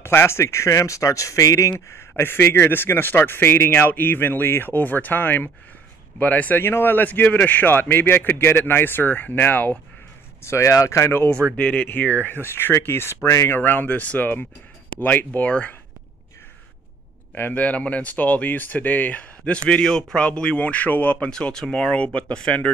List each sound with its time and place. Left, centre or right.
0.0 s speech: left
2.0 s speech: left
10.4 s speech: left
11.2 s speech: centre; by 13.6 s left
13.6 s speech: left
17.6 s speech: centre